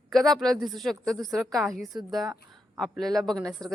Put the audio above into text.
इतकंच आपल्याला दिसू शकतं, दुसरं काहीसुद्धा आपल्याला बघण्यासारखं.